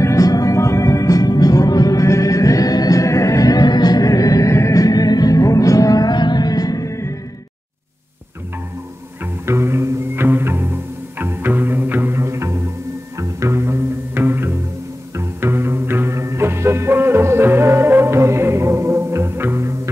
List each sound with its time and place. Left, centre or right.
0.0 s music: left
9.2 s music: right